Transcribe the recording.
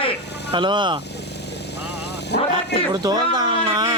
Hello, ఇప్పుడు తోలుతానన్నా.